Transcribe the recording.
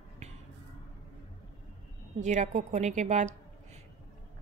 जीरा कुक होने के बाद।